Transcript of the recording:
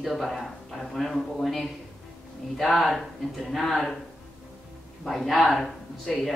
Para ponerme un poco en eje. Meditar, entrenar, bailar, no sé, ir.